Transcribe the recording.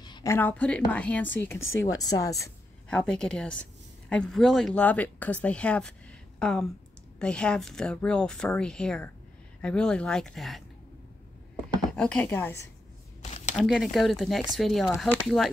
And I'll put it in my hand so you can see what size, how big it is. I really love it because they have the real furry hair. I really like that. Okay, guys, I'm going to go to the next video. I hope you like.